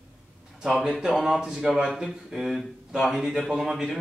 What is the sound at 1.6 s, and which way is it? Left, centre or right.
Speech, centre.